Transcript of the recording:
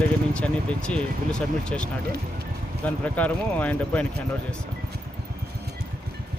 దగ్గర నుంచి అన్నీ తెచ్చి బిల్లు సబ్మిట్ చేసినాడు. దాని ప్రకారము ఆయన డబ్బు ఆయనకి హ్యాండ్ ఓవర్ చేస్తాం.